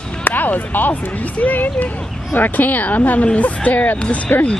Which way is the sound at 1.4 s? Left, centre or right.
Left.